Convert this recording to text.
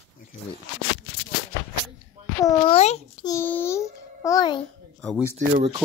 Okay, wait. 4, 3, 4. Are we still recording?